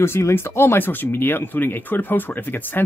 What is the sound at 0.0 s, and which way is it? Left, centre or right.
Speech, left.